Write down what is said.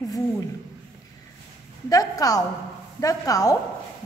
Wool. The cow. The cow.